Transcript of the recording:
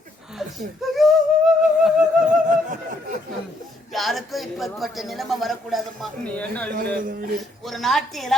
யாருக்கும் இப்பேற்பட்ட நிலைமை வரக்கூடாதும்மா. நீ என்ன அழுகுற? ஒரு நாட்டு.